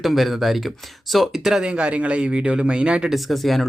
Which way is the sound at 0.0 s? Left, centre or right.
Centre.